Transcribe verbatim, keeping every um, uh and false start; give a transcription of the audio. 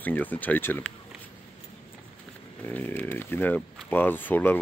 Gelsin çay içelim. Ee, yine bazı sorular.